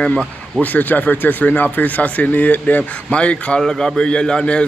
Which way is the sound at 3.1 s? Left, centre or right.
Left.